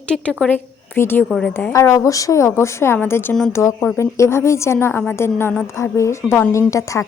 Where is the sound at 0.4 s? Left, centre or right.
Left.